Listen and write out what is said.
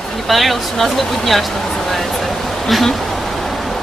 Мне понравилось, что на злобу дня, что называется.